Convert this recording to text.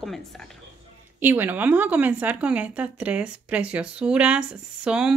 Comenzar. Y bueno, vamos a comenzar con estas tres preciosuras. Son